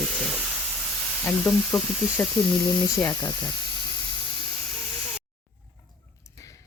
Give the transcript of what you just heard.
একদম প্রকৃতির সাথে মিলেমিশে একাকার।